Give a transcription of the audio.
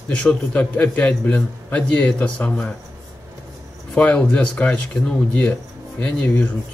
И что тут опять, блин? А где это самое? Файл для скачки. Ну где? Я не вижу.